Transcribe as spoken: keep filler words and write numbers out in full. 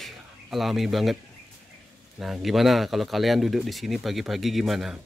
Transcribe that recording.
Alami banget. Nah, gimana kalau kalian duduk di sini pagi-pagi gimana?